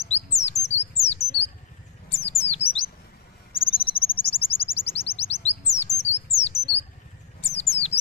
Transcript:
(no speech)